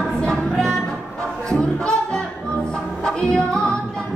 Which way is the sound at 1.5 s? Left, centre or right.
Centre.